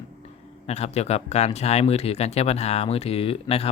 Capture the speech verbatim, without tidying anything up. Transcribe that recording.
นะครับ เกี่ยวกับการใช้มือถือการแก้ปัญหามือถือนะครับ